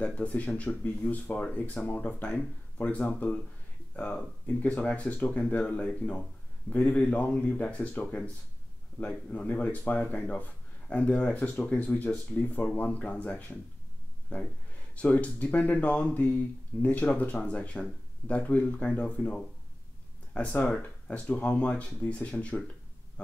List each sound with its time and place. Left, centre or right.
0.0 s speech: centre